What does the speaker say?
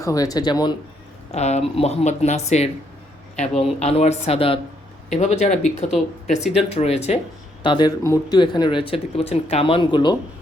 হয়েছে, যেমন মোহাম্মদ নাসের এবং আনোয়ার সাদাত, এভাবে যারা বিখ্যাত প্রেসিডেন্ট রয়েছে তাদের মূর্তিও এখানে রয়েছে। দেখতে পাচ্ছেন কামানগুলো।